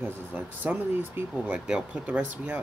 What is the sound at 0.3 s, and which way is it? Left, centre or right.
Speech, right.